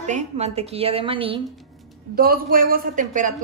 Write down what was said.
Mantequilla de maní, 2 huevos a temperatura.